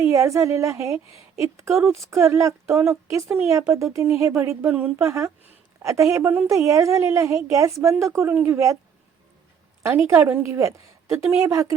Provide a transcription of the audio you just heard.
तयार झालेलं आहे. इतकं रुचकर लागतं. नक्कीच तुम्ही या पद्धतीने हे भडीत बनवून पहा. आता हे बनवून तयार झालेलं आहे. गॅस बंद करून घेऊयात आणि काढून घेऊयात. तर तुम्ही हे भाकरी.